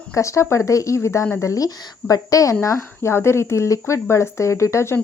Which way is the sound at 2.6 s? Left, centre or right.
Left.